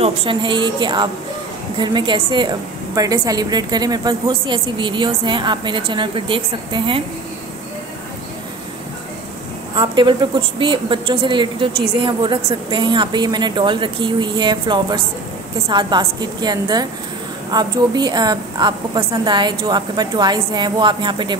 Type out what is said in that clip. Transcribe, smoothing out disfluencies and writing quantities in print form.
Option है ये कि आप घर में कैसे बर्थडे सेलिब्रेट करें। मेरे पास बहुत सी ऐसी वीडियोस हैं, आप मेरे चैनल पर देख सकते हैं। आप टेबल पर कुछ भी बच्चों से रिलेटेड जो चीज़ें हैं वो रख सकते हैं। यहाँ पे ये मैंने डॉल रखी हुई है फ्लावर्स के साथ बास्केट के अंदर। आप जो भी आपको पसंद आए, जो आपके पास टॉयज़ हैं वो आप यहाँ पे टेबल।